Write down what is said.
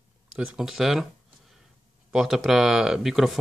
2.0, porta para microfone.